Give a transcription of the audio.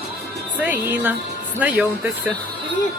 Це Інна. Знайомтеся.